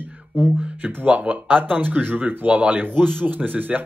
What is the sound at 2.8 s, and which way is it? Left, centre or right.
Speech, right.